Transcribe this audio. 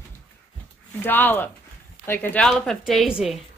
Dollop. Like a dollop of daisy.